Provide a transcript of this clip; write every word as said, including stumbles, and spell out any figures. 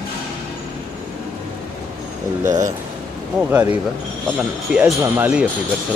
مو غريبة طبعا، في أزمة مالية في برشلونة.